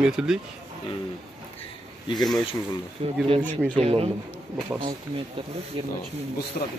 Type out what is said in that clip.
Metrlik. 23 ming so'mdan. 23 ming so'mdan buni bahosi. 6 metrlik 23 ming. Bu.